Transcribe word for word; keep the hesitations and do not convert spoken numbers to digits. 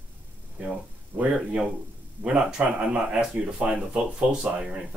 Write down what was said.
You know, where, you know, we're not trying, I'm not asking you to find the fo- foci or anything.